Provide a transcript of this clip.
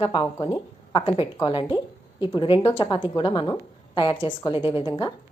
పావుకొని పక్కన పెట్టుకోవాలండి. ఇప్పుడు రెండో చపాతీ కూడా మనం తయారు చేసుకోవాలి ఇదే విధంగా.